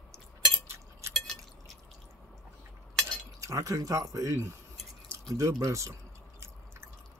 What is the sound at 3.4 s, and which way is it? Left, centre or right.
Speech, right.